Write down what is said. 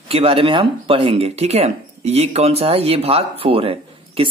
के बारे में हम पढ़ेंगे। ठीक है, ये कौन सा है? ये भाग 4 है।